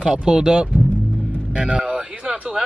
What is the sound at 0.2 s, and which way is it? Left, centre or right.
Speech, right.